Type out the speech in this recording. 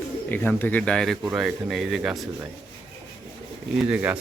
এখান থেকে ডাইরেক্ট ওরা এখানে এই যে গাছে যায়, এই যে গাছ।